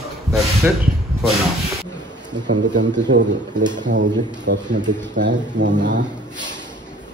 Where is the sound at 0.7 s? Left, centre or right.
Centre.